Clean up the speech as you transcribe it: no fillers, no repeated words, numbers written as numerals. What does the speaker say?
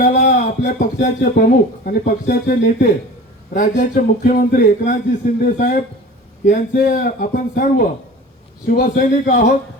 आपल्या पक्षाचे प्रमुख आणि पक्षाचे नेते, राज्याचे मुख्यमंत्री एकनाथजी शिंदे साहेब यांचे आपण सर्व शिवसैनिक आहोत.